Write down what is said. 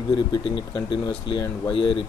Be repeating it continuously and why I